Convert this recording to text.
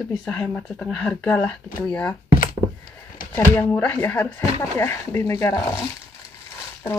Bisa hemat setengah harga lah gitu ya. Cari yang murah ya harus hemat ya di negara orang.